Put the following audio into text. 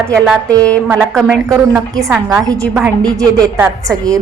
याला ते मला कमेंट करून नक्की सांगा. ही जी भांडी जे देतात सगळी.